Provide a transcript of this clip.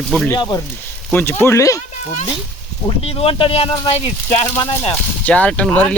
पुढली. दुनिया भरली. कोणची पुढली? पुढली पुढली 2 टन येणार नाही नीट, 4 म्हणायला. 4 टन भरली.